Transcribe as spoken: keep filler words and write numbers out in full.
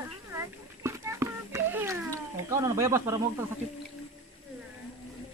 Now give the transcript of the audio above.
O kaon na bayabas para mo sakit.